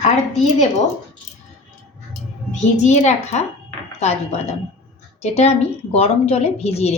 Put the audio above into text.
আর দিয়ে দেব ভিজিয়ে রাখা কাজু বাদাম, যেটা আমি গরম জলে ভিজিয়ে।